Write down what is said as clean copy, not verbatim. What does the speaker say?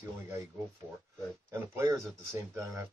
The only guy you go for. Right. And the players at the same time have